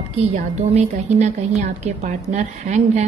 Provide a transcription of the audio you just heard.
आपकी यादों में कहीं ना कहीं आपके पार्टनर हैंग्ड हैं।